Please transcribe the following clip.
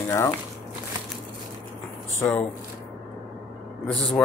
Out. So this is where